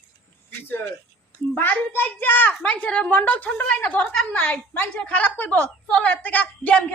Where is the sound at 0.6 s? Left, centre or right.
Left.